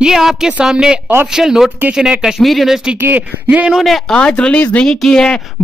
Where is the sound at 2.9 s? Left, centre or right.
Right.